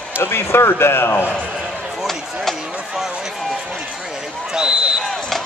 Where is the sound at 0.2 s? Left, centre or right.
Left.